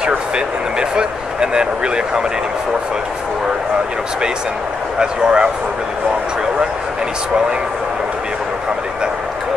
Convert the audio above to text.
Pure fit in the midfoot, and then a really accommodating forefoot for space, and as you are out for a really long trail run, any swelling, you'll be able to accommodate that.